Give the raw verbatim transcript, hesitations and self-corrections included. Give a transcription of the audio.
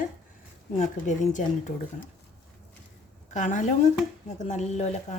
നിങ്ങൾക്ക് ബെതിഞ്ചാൻ ഇട്ട് കൊടുക്കണം. കാണാമല്ലോ നിങ്ങൾക്ക്, നിങ്ങൾക്ക് നല്ലപോലെ കാണാം.